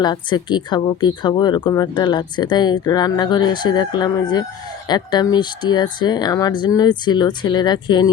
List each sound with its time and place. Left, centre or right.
0.0 s speech: centre